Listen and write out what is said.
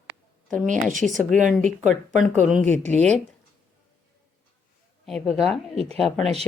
तर मी अशी सगळी अंडी कट पण करून घेतली आहेत. हे बघा, इथे आपण असे.